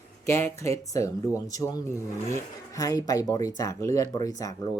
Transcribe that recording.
แก้เคล็ดเสริมดวงช่วงนี้ ให้ไปบริจาคเลือดบริจาคโล